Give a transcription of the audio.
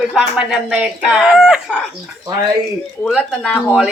ไปฟังมันดำเนินการนะคะ ไป กูรัตนาหอ